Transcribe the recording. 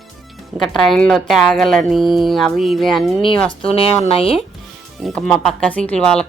ఇంకా ట్రైన్లో తేగలని అవి ఇవి అన్నీ వస్తూనే ఉన్నాయి. ఇంకా మా పక్క సీట్లు వాళ్ళకి.